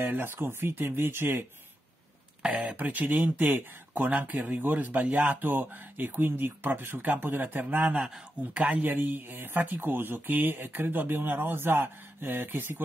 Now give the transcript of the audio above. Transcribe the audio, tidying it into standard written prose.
La sconfitta invece precedente con anche il rigore sbagliato e quindi proprio sul campo della Ternana, un Cagliari faticoso che credo abbia una rosa che